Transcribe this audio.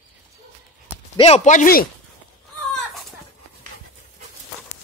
Deu, pode vir.